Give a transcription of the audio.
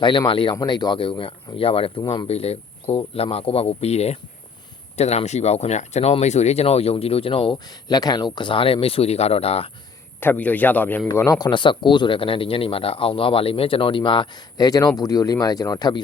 လိုက်လက်မလေးတောင်မနှိပ်သွားခဲ့ဘူးခင်ဗျ။ရပါတယ်ဘယ်သူမှမပေးလဲကိုလက်မကိုယ့်ဘက်ကိုပေးတယ်ပြဿနာမရှိပါဘူးခင်ဗျ။ကျွန်တော်မိတ်ဆွေတွေကျွန်တော်ယုံကြည်လို့ကျွန်တော်ကိုလက်ခံလို့ကစားတဲ့မိတ်ဆွေတွေကတော့ဒါထပ်ပြီးတော့ရသွားပြန်ပြီပေါ့နော်။89ဆိုတဲ့ဂဏန်းဒီညနေမှာဒါအောင်သွားပါလိမ့်မယ်ကျွန်တော်ဒီမှာလဲကျွန်တော်ဗီဒီယိုလေးမှာလည်းကျွန်တော်ထပ်ပြီး